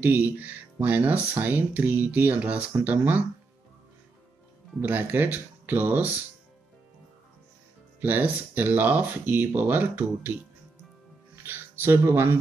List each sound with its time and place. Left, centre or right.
0.0 s speech: right
4.8 s speech: right
8.0 s speech: right
11.4 s music: right